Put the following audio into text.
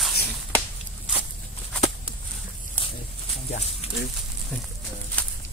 Xong chưa? Ừ.